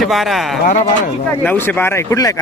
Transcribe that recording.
12. 12 12. 912 आहे. कुठला आहे?